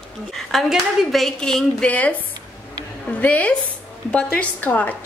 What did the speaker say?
I'm gonna be baking this butterscotch.